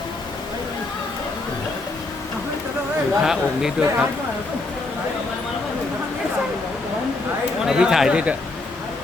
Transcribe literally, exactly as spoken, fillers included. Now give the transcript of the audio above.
มีพระองค์นี้ด้วยครับ เอาพี่ถ่ายนี่ด้วย